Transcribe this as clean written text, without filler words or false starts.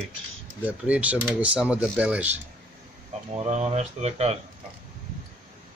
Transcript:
Da pričam, nego samo da beležim. Pa moramo nešto da kažem.